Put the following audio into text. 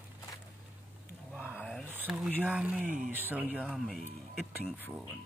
Wow, so yummy, so yummy. Eating food.